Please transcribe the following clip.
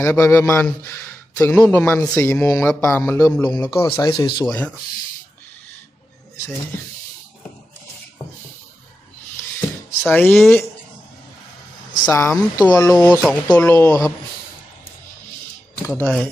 แล้วไปประมาณ ถึงนู่นประมาณ4 โมงแล้วปลามันเริ่มลงแล้วก็ไซส์สวยๆฮะ ไซส์3 ตัวโล2 ตัวโลครับ ก็ได้